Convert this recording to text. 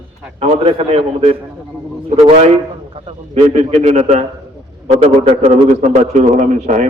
আমাদের এখানে আমাদের ছোট ভাই বিএনপির কেন্দ্রীয় নেতা অধ্যাপক ডাক্তার রফিকুল ইসলাম বাচ্চু, রুহুল আমিন সাহেব।